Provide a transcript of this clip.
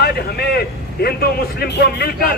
आज हमें हिंदू मुस्लिम को मिलकर।